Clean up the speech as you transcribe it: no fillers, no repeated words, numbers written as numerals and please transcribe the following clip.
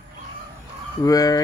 We're